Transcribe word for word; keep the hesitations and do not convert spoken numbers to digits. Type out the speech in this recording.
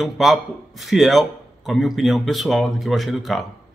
Um papo fiel com a minha opinião pessoal do que eu achei do carro.